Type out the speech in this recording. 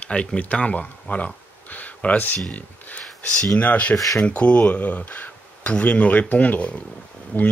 Avec mes timbres, voilà. Voilà, si Inna Shevchenko pouvait me répondre, ou